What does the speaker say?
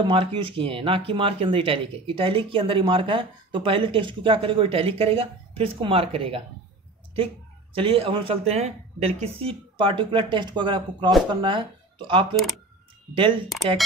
Mark use किए हैं, ना कि मार्क के अंदर इटैलिक है, इटैलिक के अंदर ही मार्क है। तो पहले टेक्स्ट को क्या करेगा, इटैलिक करेगा, फिर इसको मार्क करेगा। ठीक, चलिए अब हम चलते हैं डेल। किसी पार्टिकुलर टेक्स्ट को अगर आपको क्रॉस करना है तो आप डेल टैग।